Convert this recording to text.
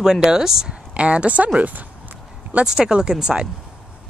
Windows and a sunroof. Let's take a look inside.